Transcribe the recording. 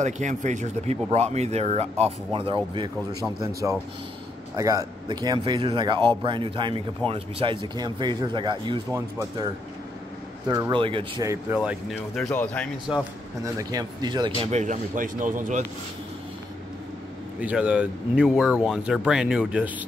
Of cam phasers the people brought me, they're off of one of their old vehicles or something. So I got the cam phasers and I got all brand new timing components besides the cam phasers. I got used ones, but they're really good shape. They're like new. There's all the timing stuff, and then these are the cam phasers I'm replacing those ones with. These are the newer ones. They're brand new, just